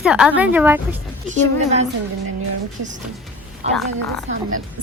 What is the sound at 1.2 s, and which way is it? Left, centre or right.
Speech, right.